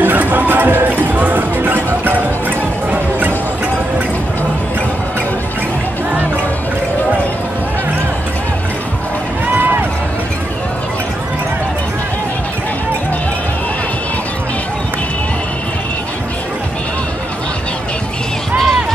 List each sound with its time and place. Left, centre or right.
0.0 s music: right
9.6 s run: right